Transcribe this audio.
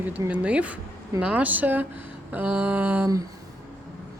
Відмінив наше.